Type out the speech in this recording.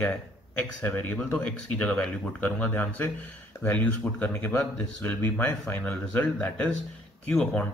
क्या है, x है वेरिएबल, तो x की जगह वैल्यू पुट करूंगा। ध्यान से वैल्यूज पुट करने के बाद this will be my final result, that is q upon।